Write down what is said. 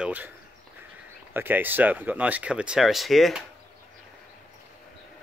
Okay, so we've got a nice covered terrace here.